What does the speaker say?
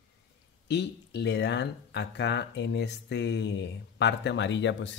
Y le dan acá en este parte amarilla, pues.